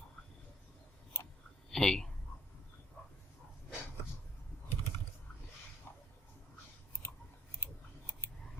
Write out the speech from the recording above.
এই।